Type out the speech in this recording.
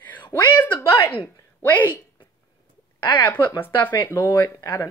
Where's the button? Wait. I gotta put my stuff in. Lord, I don't.